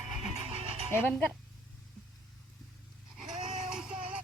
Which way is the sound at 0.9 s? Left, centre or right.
Left.